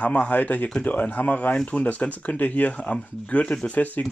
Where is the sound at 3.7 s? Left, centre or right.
Left.